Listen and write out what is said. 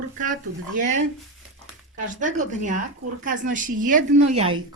Kurka, tu dwie. Każdego dnia kurka znosi jedno jajko.